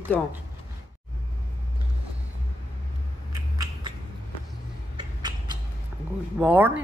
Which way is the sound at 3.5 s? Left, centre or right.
Centre.